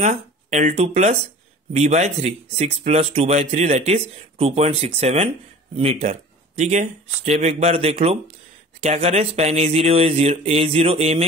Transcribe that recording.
L2 plus B by 3, 6 plus 2 by 3, that is 2.67 meter. ठीक है, step एक बार देख लो क्या करे, span A0 A0 A में।